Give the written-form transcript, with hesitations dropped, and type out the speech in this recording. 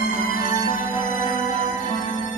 (no speech)